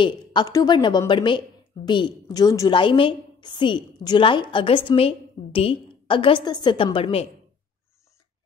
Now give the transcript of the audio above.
ए अक्टूबर नवंबर में, बी जून जुलाई में, सी जुलाई अगस्त में, डी अगस्त सितंबर में।